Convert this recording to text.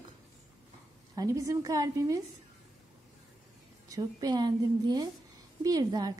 Hani bizim kalbimiz? Çok beğendim diye. Bir de.